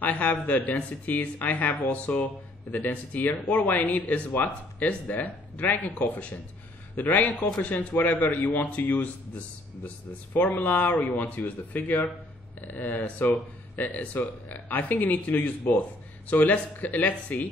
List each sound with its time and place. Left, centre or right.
0.0 s speech: left